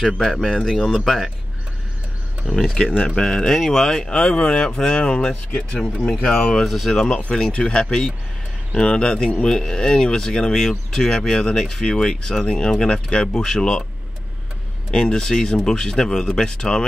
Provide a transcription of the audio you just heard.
Batman thing on the back. I mean, it's getting that bad. Anyway, over and out for now, and let's get to Mikawa. As I said, I'm not feeling too happy, and I don't think any of us are going to be too happy over the next few weeks. I think I'm going to have to go bush a lot. End of season bush is never the best time.